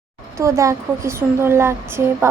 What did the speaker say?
তো দেখো কি সুন্দর লাগছে।